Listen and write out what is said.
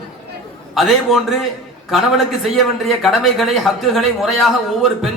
அதே போன்று கணவனுக்கு செய்ய வேண்டிய கடமைகளை, ஹக்குகளை முறையாக ஒவ்வொரு பெண்.